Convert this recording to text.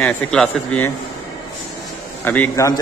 ऐसे क्लासेस भी हैं। अभी एग्ज़ाम।